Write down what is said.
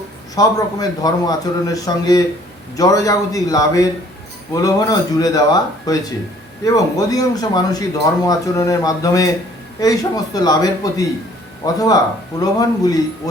সব রকমের ধর্ম আচরণের সঙ্গে জড়জাগতিক লাভের প্রলোভনও জুড়ে দেওয়া হয়েছে এবং অধিকাংশ মানুষই ধর্ম আচরণের মাধ্যমে এই সমস্ত লাভের প্রতি অথবা প্রলোভনগুলি।